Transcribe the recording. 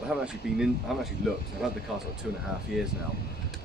I haven't actually been in, I haven't actually looked. I've had the car for 2.5 years now.